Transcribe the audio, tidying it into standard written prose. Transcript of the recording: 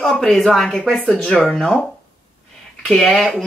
Ho preso anche questo journal, che è